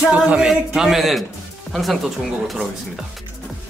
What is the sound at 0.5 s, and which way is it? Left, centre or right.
Speech, centre.